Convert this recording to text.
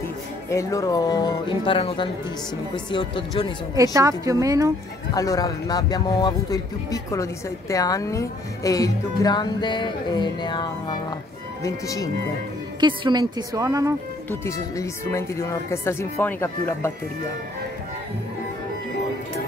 E loro imparano tantissimo, in questi 8 giorni sono cresciuti Età più o meno? Allora, abbiamo avuto il più piccolo di 7 anni e il più grande ne ha 25. Che strumenti suonano? Tutti gli strumenti di un'orchestra sinfonica più la batteria.